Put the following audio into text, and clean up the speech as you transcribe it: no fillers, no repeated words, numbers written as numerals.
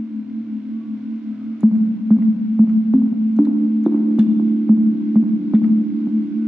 (no speech)